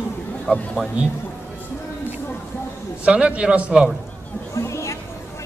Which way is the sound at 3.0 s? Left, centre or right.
Centre.